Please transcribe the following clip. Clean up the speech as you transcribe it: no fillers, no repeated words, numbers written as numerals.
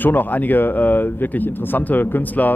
Schon auch einige wirklich interessante Künstler.